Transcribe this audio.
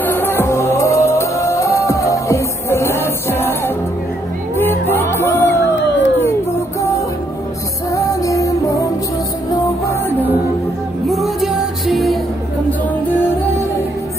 It's the last shot. People come, people go. 세상에 멈춰서 너와 나 무뎌진 감정들을.